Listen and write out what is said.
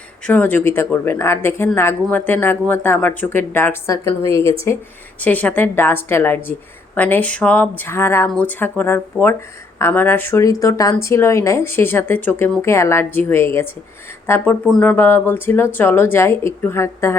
সহযোগিতা করবেন। আর দেখেন, না ঘুমাতে না ঘুমাতে আমার চোখের ডার্ক সার্কেল হয়ে গেছে, সেই সাথে ডাস্ট অ্যালার্জি, মানে সব ঝাড়া মোছা করার পর আমার আর শরীর তো টানছিলই না, সেই সাথে চোখে মুখে অ্যালার্জি হয়ে গেছে। তারপর পূর্ণর বাবা বলছিল চলো যাই একটু হাঁটতে।